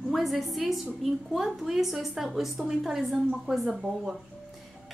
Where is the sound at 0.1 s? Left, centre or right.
Centre.